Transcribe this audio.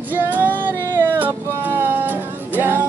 Jadi apa yang